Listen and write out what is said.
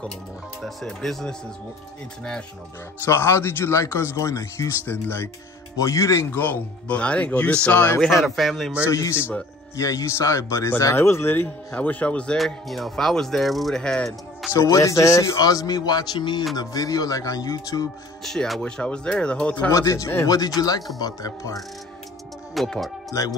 No more. That's it. Business is international, bro. So how did you like us going to Houston? Like, well, you didn't go, but no, I didn't go. You saw it. We had a family emergency, but yeah, you saw it. But is that no, it was litty. I wish I was there. You know, if I was there, we would have had. So what did you see Osmi watching me in the video, like on YouTube? Shit, I wish I was there the whole time. What did you like about that part? What part? Like.